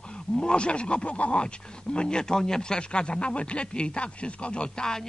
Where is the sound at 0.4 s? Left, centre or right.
Centre.